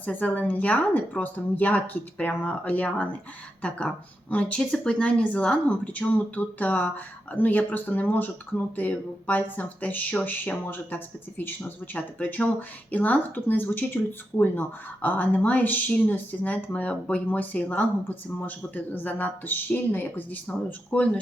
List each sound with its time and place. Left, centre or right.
0.0 s speech: left
3.6 s speech: left